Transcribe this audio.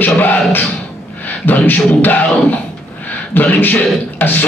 שבת, דברים שמותר, דברים שאסור.